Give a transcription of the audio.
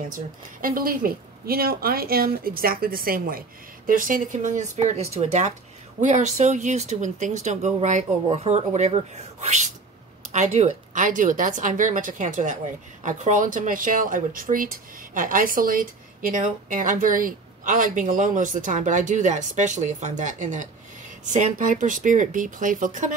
Cancer. And believe me, you know, I am exactly the same way. They're saying the chameleon spirit is to adapt. We are so used to when things don't go right or we're hurt or whatever. Whoosh, I do it. I do it. I'm very much a Cancer that way. I crawl into my shell. I retreat. I isolate, you know, and I like being alone most of the time, but I do that, especially if I'm in that sandpiper spirit. Be playful. Come